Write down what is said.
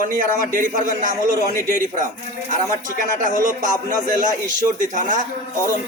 রনি, আর আমার ডেয়ারি ফার্মের নাম হলো রনি ডেয়ারি ফার্ম। আর আমার ঠিকানাটা হলো পাবনা জেলা, ঈশ্বরদী থানা, অরণ।